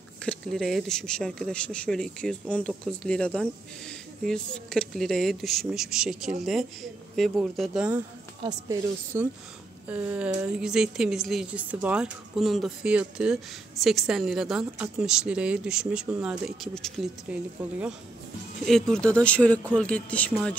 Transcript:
40 liraya düşmüş arkadaşlar. Şöyle 219 liradan 140 liraya düşmüş bu şekilde. Ve burada da Asperos'un yüzey temizleyicisi var. Bunun da fiyatı 80 liradan 60 liraya düşmüş. Bunlar da 2,5 litrelik oluyor. Evet, burada da şöyle Colgate diş macunu.